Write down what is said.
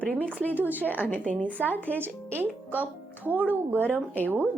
premix લીધું છે અને તેની સાથે જ 1 કપ થોડું ગરમ એવું